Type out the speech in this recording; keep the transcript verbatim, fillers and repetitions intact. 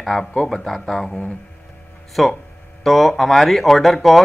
आपको बताता हूँ। सो, तो हमारी ऑर्डर कॉस्ट।